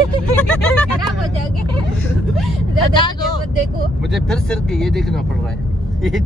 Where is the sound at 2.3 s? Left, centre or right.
Centre.